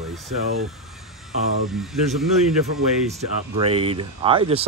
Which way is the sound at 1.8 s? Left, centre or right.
Centre.